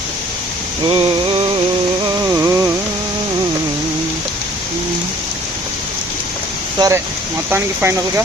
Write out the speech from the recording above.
సరే, మొత్తానికి ఫైనల్గా.